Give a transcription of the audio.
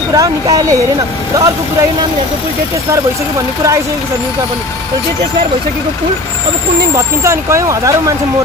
कुरा हो, निकायले हेरेन। र अर्को कुरा, यो नानीहरूको पुल डेट एक्सपायर भइसक्यो भन्ने कुरा आइसकेको छ न्युजमा पनि। र डेट एक्सपायर भइसकेको पुल अब कुन दिन भत्किन्छ अनि कयौँ हजारौँ मान्छे मर्छ।